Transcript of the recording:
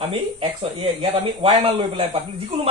আমি এক্স ইয়াত আমি ৱাই মান লৈ পেলাই পাতিলো, যিকোনো।